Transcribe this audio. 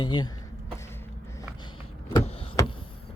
Ні.